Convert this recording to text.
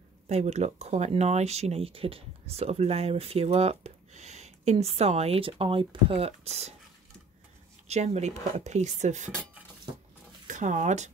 They would look quite nice. You know, you could sort of layer a few up. Inside, I generally put a piece of card.